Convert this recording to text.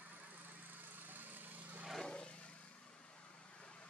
(no speech)